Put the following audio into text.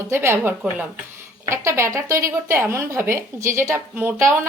মধ্যে ব্যবহার করলাম। একটা ব্যাটার তৈরি করতে এমনভাবে যে যেটা মোটাও না।